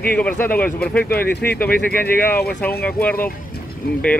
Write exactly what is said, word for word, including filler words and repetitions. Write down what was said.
Aquí conversando con el subprefecto del distrito, me dice que han llegado pues a un acuerdo, pero